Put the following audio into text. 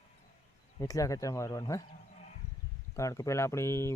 નીચલા ખેતરમાં વારવાનું હે, કારણ કે પહેલાં આપણી.